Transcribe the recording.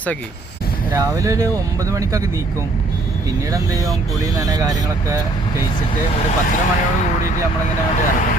രാവിലെ ഒരു 9 മണിക്കൊക്കെ നീക്കും. പിന്നീട് എന്ത് ചെയ്യും, കുളി നന കാര്യങ്ങളൊക്കെ കഴിച്ചിട്ട് ഒരു 10:30 മണിയോട് കൂടിയിട്ട് നമ്മളിങ്ങനെ അങ്ങോട്ട് ഇറങ്ങും.